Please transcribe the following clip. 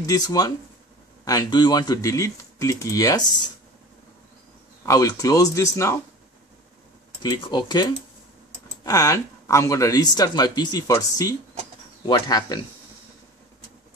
This one, and do you want to delete? Click yes. I will close this now. Click OK, and I'm going to restart my PC for see what happened.